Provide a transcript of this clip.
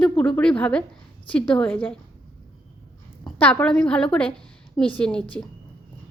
পুরোপুরিভাবে সিদ্ধ হয়ে যায়। তারপর আমি ভালো করে মিশিয়ে নিচ্ছি।